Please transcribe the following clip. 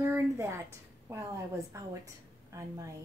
Learned that while I was out on my